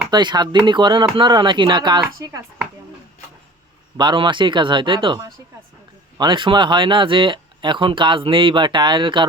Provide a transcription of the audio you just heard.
সপ্তাহে 7 দিনই করেন আপনারা নাকি না কাজ? মাসে কাজ করি আমরা। 12 মাসেই কাজ হয়, তাই তো? 12 মাসে কাজ করি। অনেক সময় হয় না যে এখন কাজ নেই বা টায়ারের কারণে।